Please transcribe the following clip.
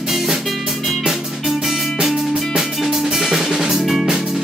(no speech)